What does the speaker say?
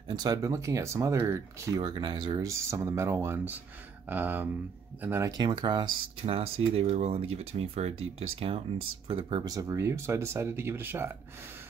And so I'd been looking at some other key organizers, some of the metal ones, and then I came across Kenosee. They were willing to give it to me for a deep discount and for the purpose of review, so I decided to give it a shot.